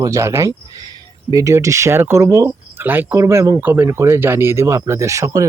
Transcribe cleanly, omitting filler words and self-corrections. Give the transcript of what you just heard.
জায়গায়। ভিডিওটি শেয়ার করব, লাইক করব এবং কমেন্ট করে জানিয়ে দেব আপনাদের সকলের।